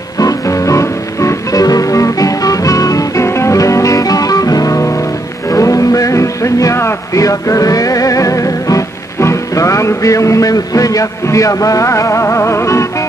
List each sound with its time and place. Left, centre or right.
0.2 s music: left
3.3 s music: left